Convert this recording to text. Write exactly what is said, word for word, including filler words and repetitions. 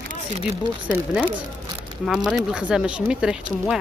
C'est des bourses البنات، معمرين بالخزامه، شميت ريحتهم.